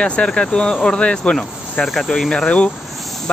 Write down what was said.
Zeharkatu ordez, bueno, zeharkatu egin behar dugu.